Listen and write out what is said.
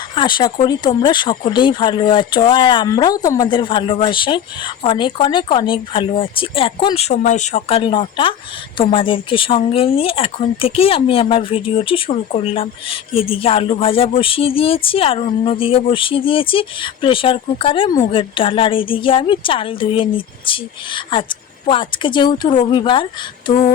আশা করি তোমরা সকলেই ভালো আছো, আর আমরাও তোমাদের ভালোবাসায় অনেক অনেক অনেক ভালো আছি। এখন সময় সকাল 9টা। তোমাদেরকে সঙ্গে নিয়ে এখন থেকেই আমি আমার ভিডিওটি শুরু করলাম। এদিকে আলু ভাজা বসিয়ে দিয়েছি, আর অন্যদিকে বসিয়ে দিয়েছি প্রেশার কুকারে মুগের ডাল, আর এদিকে আমি চাল ধুয়ে নিচ্ছি। আজকে যেহেতু রবিবার, তো।